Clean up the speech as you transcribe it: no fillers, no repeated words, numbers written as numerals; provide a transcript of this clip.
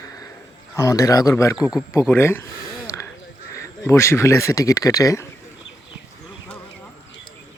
আমাদের আগরবাইয়ের পুকুরে বড়শি ফেলেছে টিকিট কেটে।